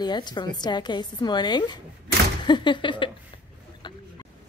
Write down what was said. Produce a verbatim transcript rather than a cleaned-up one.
Idiot from the staircase this morning.